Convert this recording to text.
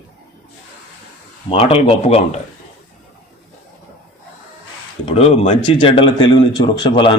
మాటలు గొప్పగా ఉంటాయి. ఇప్పుడు మంచి చెడ్డల తెలివినిచ్చి వృక్షఫలాన్ని.